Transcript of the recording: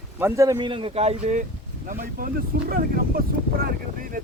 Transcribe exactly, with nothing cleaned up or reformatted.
வஞ்சர மீன் அங்கே காயுது. நம்ம இப்போ வந்து சுடுறதுக்கு ரொம்ப சூப்பராக இருக்கிறது.